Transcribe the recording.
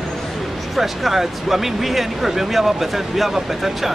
Fresh carrots. I mean, we here in the Caribbean, we have a better chance.